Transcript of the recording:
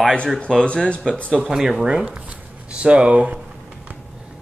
Visor closes, but still plenty of room. So.